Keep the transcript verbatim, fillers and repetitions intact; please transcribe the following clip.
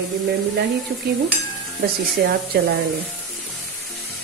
मैं मिला ही चुकी हूँ, बस इसे आप चला लें।